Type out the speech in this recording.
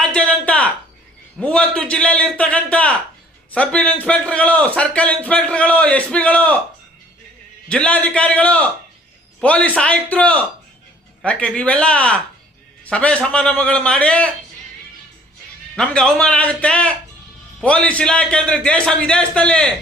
ರಾಜ್ಯದಂತ 30 ಜಿಲ್ಲೆಯಲ್ಲಿ ಇರ್ತಕ್ಕಂಥ ಸಬ್ ಇನ್ಸ್ಪೆಕ್ಟರ್ಗಳು, ಸರ್ಕಲ್ ಇನ್ಸ್ಪೆಕ್ಟರ್ಗಳು, ಎಸ್ಪಿಗಳು, ಜಿಲ್ಲಾಧಿಕಾರಿಗಳು, ಪೊಲೀಸ್ ಆಯುಕ್ತರು, ಯಾಕೆ ನೀವೆಲ್ಲ ಸಭೆ ಸಮಾರಂಭಗಳು ಮಾಡಿ ನಮ್ಗೆ ಅವಮಾನ ಆಗುತ್ತೆ. ಪೊಲೀಸ್ ಇಲಾಖೆ ಅಂದರೆ ದೇಶ ವಿದೇಶದಲ್ಲಿ.